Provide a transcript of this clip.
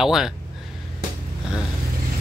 Ha.